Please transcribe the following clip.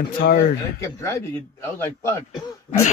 I'm tired. And I kept driving, and I was like, fuck.